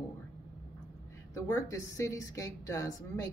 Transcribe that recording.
The work that Cityscape does makes